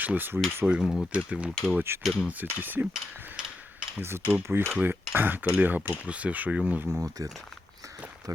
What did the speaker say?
Пішли свою сою молотити, влупила 14,7. І зато поїхали, колега попросив, що йому змолотити. Так.